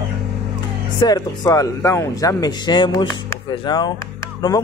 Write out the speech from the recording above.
Certo, pessoal, então já mexemos o feijão. Não vamos